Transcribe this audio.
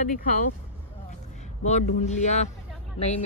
दिखाओ, बहुत ढूंढ लिया, नहीं।